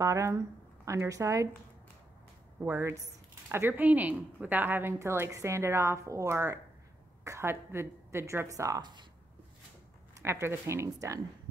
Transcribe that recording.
Bottom, underside, words of your painting without having to like sand it off or cut the drips off after the painting's done.